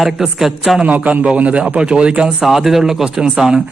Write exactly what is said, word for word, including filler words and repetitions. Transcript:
Character സ്കെച്ചാണ് നോക്കാൻ പോകുന്നത്. അപ്പോൾ ചോദിക്കാൻ സാധ്യതയുള്ള ക്വസ്റ്റ്യൻസ് ആണ്.